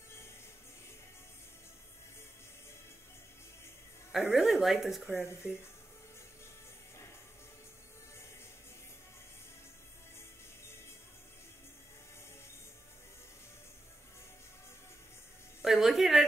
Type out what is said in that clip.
I really like this choreography. Like, looking at